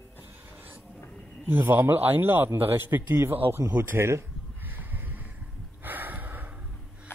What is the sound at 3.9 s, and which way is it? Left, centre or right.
Speech, right.